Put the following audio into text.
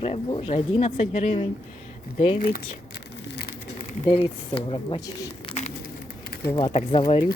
Боже, 11 гривень, 9, 9,40, бачиш? Бува так заварю.